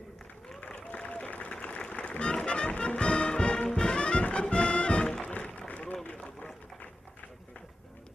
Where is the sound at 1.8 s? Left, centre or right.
Left.